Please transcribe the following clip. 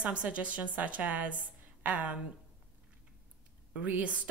Some suggestions such as restart.